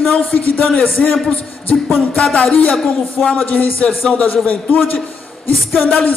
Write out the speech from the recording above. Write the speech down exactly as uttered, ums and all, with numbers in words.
Não fique dando exemplos de pancadaria como forma de reinserção da juventude, escandalizando.